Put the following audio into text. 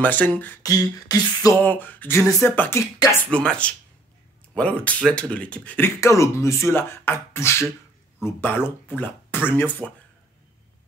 Machin qui sort, je ne sais pas, qui casse le match. Voilà le traître de l'équipe. Il dit que quand le monsieur là a touché le ballon pour la première fois,